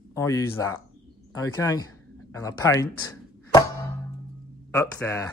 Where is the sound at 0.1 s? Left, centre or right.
Centre.